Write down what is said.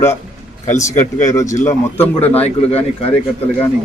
కలిసికట్టుగా ఈరోజు జిల్లా మొత్తం కూడా నాయకులు కానీ కార్యకర్తలు కానీ.